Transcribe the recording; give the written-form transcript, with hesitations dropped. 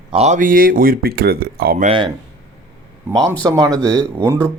ஆவியே உயிர்ப்பிக்கிறது. ஆமென். மாம்சமானது ஒன்று.